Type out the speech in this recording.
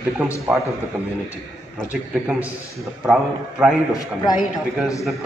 Becomes part of the community. Project becomes the pride of community, because the